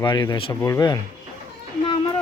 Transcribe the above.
বাড়ি দেয় সব বলবেন? না, আমার।